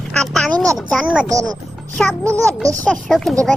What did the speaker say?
আর তামিমের জন্মদিন, সব মিলিয়ে বিশ্ব সুখ দিবস।